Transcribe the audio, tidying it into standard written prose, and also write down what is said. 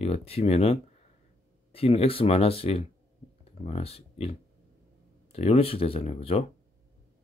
이거 t면은 t는 x 마이너스 1 마이너스 1. 자, 이런 식으로 되잖아요. 그죠?